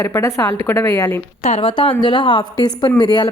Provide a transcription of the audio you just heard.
సరిపడా సాల్ట్ కూడా వేయాలి. తర్వాత అందులో half tea spoon మిరియాల